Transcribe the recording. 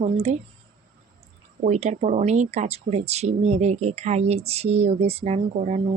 সন্ধে। ওইটার পর অনেক কাজ করেছি, মেয়েদেরকে খাইয়েছি, ওদের স্নান করানো।